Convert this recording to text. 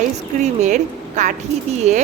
আইসক্রিমের কাঠি দিয়ে।